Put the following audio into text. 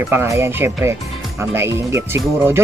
Pa nga yan, syempre, naiinggit siguro.